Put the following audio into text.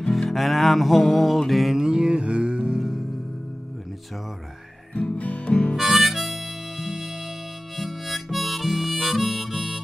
And I'm holding you, and it's alright.